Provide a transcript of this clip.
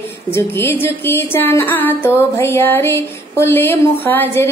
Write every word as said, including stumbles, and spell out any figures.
झुकी झुकी चान आतो भैया रे पोले मुखाजर।